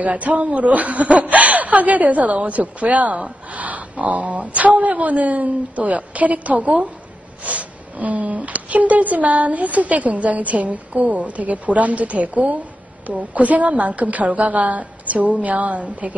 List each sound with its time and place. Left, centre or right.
0.0 s a woman's voice: right